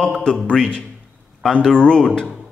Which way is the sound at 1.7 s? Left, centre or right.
Centre.